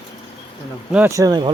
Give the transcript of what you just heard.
না, ছেড়ে নাই, ভালো।